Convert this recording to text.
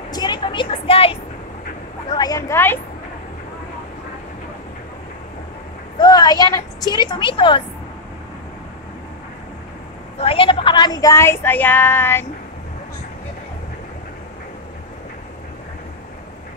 Cherry tomatoes, guys. So, ayan guys. So, ayan ang cherry tomatoes. So, ayan, napakarami guys. Ayan.